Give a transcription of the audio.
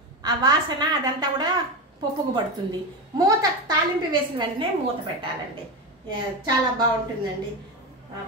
ఆ వాసన అదంతా కూడా పప్పుకు పడుతుంది. మూత తాలింపు వేసిన వెంటనే మూత పెట్టాలండి. చాలా బాగుంటుందండి.